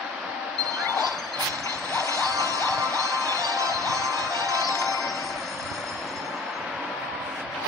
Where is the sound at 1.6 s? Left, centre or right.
Right.